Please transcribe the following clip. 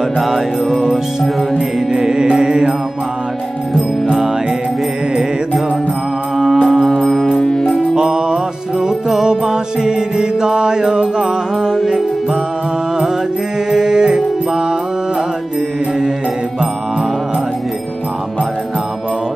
অশ্রু নীরে আমার লুকায় বেদনা। অশ্রুত বাঁশি হৃদয় গানে বাজে বাজে বাজে আমার না।